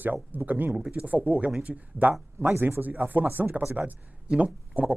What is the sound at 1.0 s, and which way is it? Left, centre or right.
A man's voice, right.